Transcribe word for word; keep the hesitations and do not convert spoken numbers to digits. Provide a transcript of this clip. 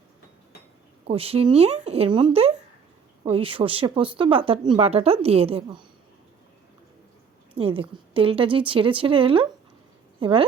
কষিয়ে নিয়ে এর মধ্যে ওই সর্ষে পোস্ত বাটা বাটাটা দিয়ে দেব। এই দেখুন, তেলটা যেই ছেড়ে ছেড়ে এলো, এবারে।